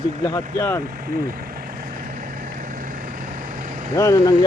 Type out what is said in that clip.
Lahat yan. Yan ang nangyari.